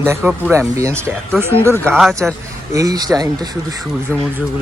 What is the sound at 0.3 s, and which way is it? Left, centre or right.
Speech, centre.